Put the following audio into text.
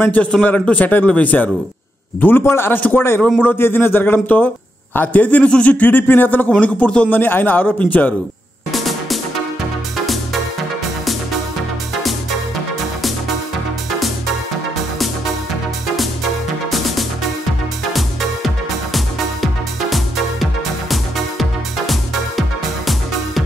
చేస్తున్నారంటూ సెటైర్లు వేశారు. ధూళిపాళ్ల అరెస్టు కూడా 23వ తేదీన జరగడంతో ఆ తేదీని చూసి టీడీపీ నేతలకు వణుకు పుడుతోందని ఆయన ఆరోపించారు.